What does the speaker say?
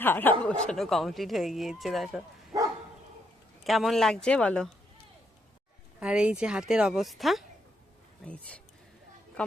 ধারা বসানো কমপ্লিট হয়ে গিয়েছে, দেখো কেমন লাগছে বলো। আর এই যে হাতের অবস্থা, এই যে।